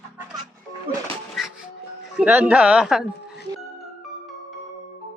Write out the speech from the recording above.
Dandan.